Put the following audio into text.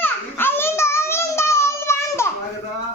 ಅಲ್ಲಿಂದ. ಸ್ವಾಗತ.